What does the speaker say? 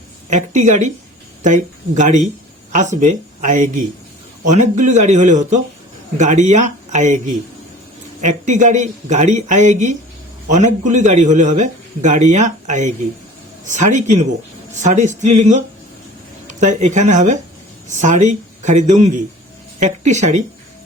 একটি গাড়ি, তাই গাড়ি আসবে আয়েগি। অনেকগুলি গাড়ি হলে হতো গাড়িয়া আয়েগি। একটি গাড়ি গাড়ি আয়েগি, অনেকগুলি গাড়ি হলে হবে গাড়িয়া আয়েগি। শাড়ি কিনবো, শাড়ি স্ত্রীলিঙ্গ, তাই এখানে হবে শাড়ি খরিদুঙ্গি। একটি শাড়ি।